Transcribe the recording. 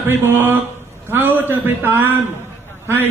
ไปบอกเขาจะไปตาม ให้